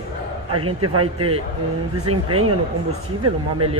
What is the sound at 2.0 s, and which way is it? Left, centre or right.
Speech, right.